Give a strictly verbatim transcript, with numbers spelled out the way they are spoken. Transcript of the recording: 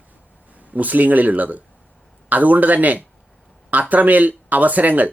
മുസ്ലിങ്ങളിലുള്ളത്. അതുകൊണ്ട് തന്നെ അത്രമേൽ അവസരങ്ങൾ.